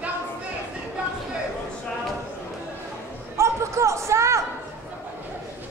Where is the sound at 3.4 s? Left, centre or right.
Right.